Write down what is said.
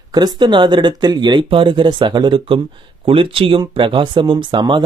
கிறிஸ்துநாதரிடத்தில் இளைப்பாறுகிற சகலருக்கும் குளிர்ச்சியும் பிரகாசமும் சமாதான.